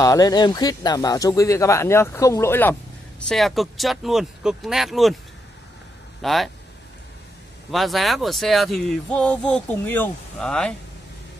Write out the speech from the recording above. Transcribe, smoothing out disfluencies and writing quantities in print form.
Lên êm khít, đảm bảo cho quý vị các bạn nhá, không lỗi lầm. Xe cực chất luôn, cực nét luôn. Đấy. Và giá của xe thì vô vô cùng yêu. Đấy.